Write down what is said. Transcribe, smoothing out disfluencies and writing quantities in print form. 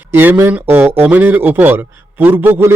Yemen ও ওমানের উপর পূর্বকূলে।